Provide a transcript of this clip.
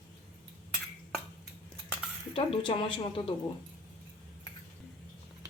এটা 2 চামচ মতো দেবো।